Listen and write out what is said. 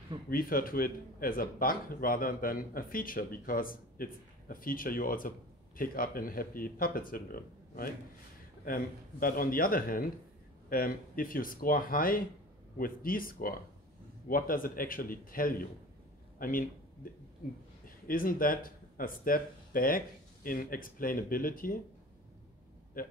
Refer to it as a bug rather than a feature, because it's a feature you also pick up in happy puppet syndrome, right? But on the other hand, if you score high with D-score, what does it actually tell you? I mean, isn't that a step back in explainability?